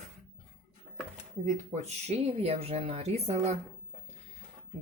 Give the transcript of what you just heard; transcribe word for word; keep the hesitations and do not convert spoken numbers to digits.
Відпочив, я вже нарізала.